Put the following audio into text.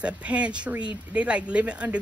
A pantry. They like living under.